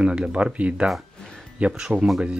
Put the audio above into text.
Для Барби. И да, я пришел в магазин.